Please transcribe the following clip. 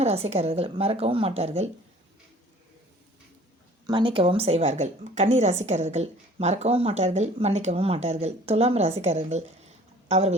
ராசிக்காரர்கள் மறக்கவும் மாட்டார்கள், மன்னிக்கவும் செய்வார்கள். கன்னி ராசிக்காரர்கள் மறக்கவும் மாட்டார்கள், மன்னிக்கவும் மாட்டார்கள். துலாம் ராசிக்காரர்கள் அவர்கள்.